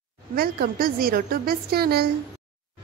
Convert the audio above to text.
Welcome to Zero to Best channel.